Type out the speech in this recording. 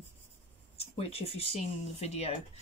Which, if you've seen the video,